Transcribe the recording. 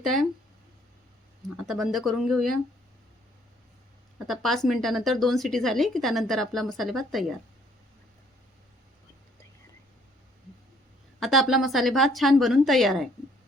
आहे. आता बंद करून घेऊया. आता 5 मिनिटानंतर 2 सिटी झाली की त्यानंतर आपला मसाले भात तयार. आता आपला मसाले भात छान बनून तयार आहे.